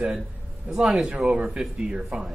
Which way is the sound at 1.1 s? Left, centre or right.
Right.